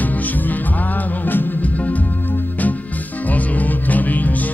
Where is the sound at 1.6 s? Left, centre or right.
Left.